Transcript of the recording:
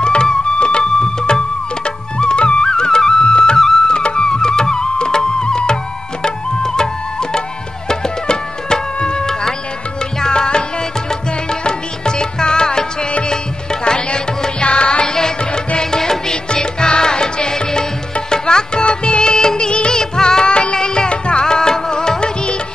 गाल गुलाल द्रुगन बिच काजर, गाल गुलाल द्रुगन बिच काजर, वाको बेंदी भाल लगावोरी।